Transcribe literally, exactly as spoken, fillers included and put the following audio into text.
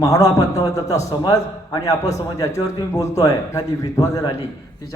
महानुभाव पंथाबद्दलचा समज आणि अपसमज याच्यावरती मी बोलतोय. एखादी विधवा जर आली तिच्या.